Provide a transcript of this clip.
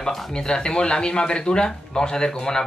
Mientras hacemos la misma apertura, vamos a hacer como una